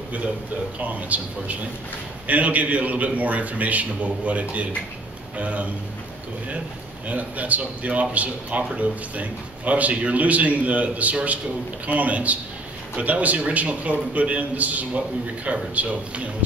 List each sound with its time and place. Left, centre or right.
0.7 s a man's voice: right
7.1 s speech: right